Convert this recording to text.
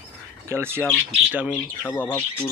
Calcium, vitamin সব অভাব দূর।